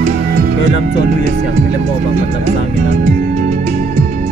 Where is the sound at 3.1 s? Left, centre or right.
Right.